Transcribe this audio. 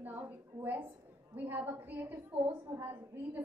Now request, we have a creative force who has redefined.